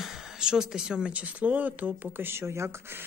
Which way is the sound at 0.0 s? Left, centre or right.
Centre.